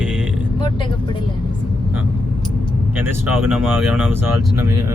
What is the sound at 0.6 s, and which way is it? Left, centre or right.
Speech, centre.